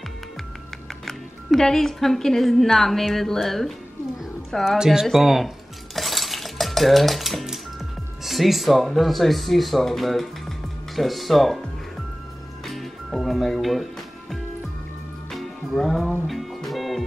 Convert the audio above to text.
Daddy's pumpkin is not made with love. No. So Teaspoon. Okay. Sea salt. It doesn't say sea salt, but it says salt. We're gonna make it work. Ground clove.